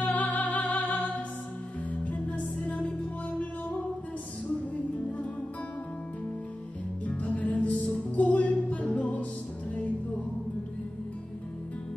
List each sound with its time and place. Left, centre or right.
0.0 s music: left
7.1 s music: left